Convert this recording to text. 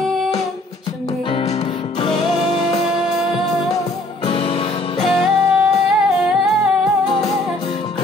To me. Get there.